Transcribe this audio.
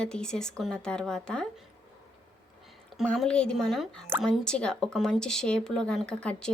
తీసేసుకున్న తర్వాత మామూలుగా ఇది మనం మంచిగా ఒక మంచి షేప్లో కనుక కట్.